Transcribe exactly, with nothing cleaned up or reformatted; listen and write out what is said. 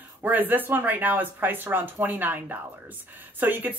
Whereas this one right now is priced around twenty-nine dollars. So you could